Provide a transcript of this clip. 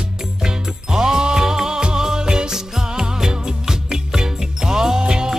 All is calm. All.